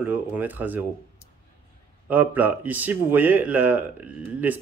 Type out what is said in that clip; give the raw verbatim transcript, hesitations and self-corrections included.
Le remettre à zéro. Hop là, ici vous voyez l'espace.